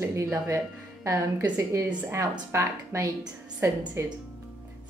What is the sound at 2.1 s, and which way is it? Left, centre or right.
Speech, right.